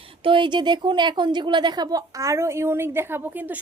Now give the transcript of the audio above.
তো এই যে দেখুন, এখন যেগুলো দেখাবো আরও ইউনিক দেখাবো কিন্তু।